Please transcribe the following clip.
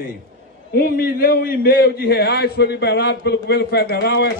R$ 1,5 milhão foi liberado pelo governo federal.